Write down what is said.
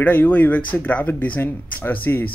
UI UX graphic design, C.